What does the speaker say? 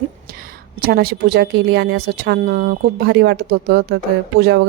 छान अशी पूजा केली आणि असं छान खूप भारी वाटत होतं. तर ते पूजा वगैरे.